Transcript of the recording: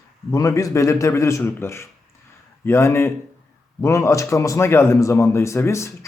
Bunu biz belirtebiliriz çocuklar. Yani bunun açıklamasına geldiğimiz zaman da ise biz